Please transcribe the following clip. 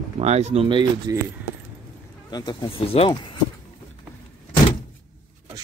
Mas no meio de tanta confusão,